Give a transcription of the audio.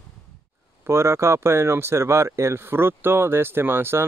Por acá pueden observar el fruto de este manzano.